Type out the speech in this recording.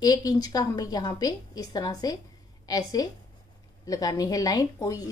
1 inch का हमें यहाँ पे इस तरह से ऐसे लगानी है लाइन, और